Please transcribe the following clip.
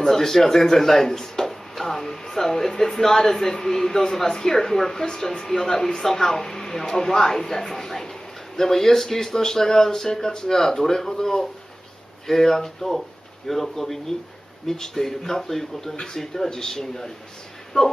な自信は全然ないんです。 So it's not as if we, those of us here who are Christians, feel that we've somehow arrived at something. でも、イエス・キリストに従う生活がどれほど平安と喜びに満ちているかということについては、自信があります。 But